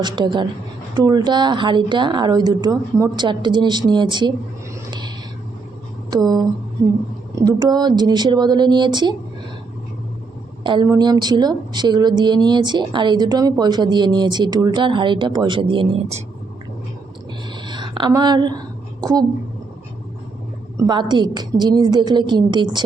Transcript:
10 টাকার। টুলটা, হাঁড়িটা আর ওই দুটো, মোট 4টে জিনিস নিয়েছি। তো দুটো জিনিসের বদলে নিয়েছি, অ্যালুমিনিয়াম ছিল সেগুলো দিয়ে নিয়েছি, আর এই দুটো আমি পয়সা দিয়ে নিয়েছি, টুলটা আর হাঁড়িটা পয়সা দিয়ে নিয়েছি। আমার খুব বাতিক জিনিস দেখলে কিনতে ইচ্ছে।